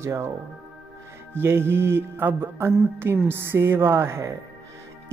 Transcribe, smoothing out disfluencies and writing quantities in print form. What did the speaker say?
जाओ। यही अब अंतिम सेवा है।